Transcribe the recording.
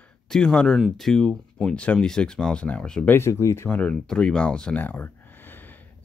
202.76 miles an hour. So basically 203 miles an hour.